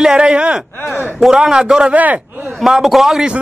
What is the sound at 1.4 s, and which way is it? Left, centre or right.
Speech, centre.